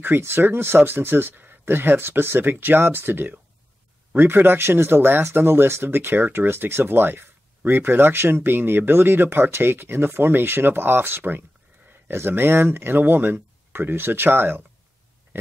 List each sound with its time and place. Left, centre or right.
0.0 s speech: right